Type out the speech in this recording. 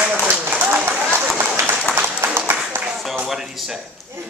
So what did he say?